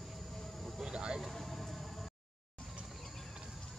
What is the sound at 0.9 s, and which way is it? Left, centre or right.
Vehicle, right.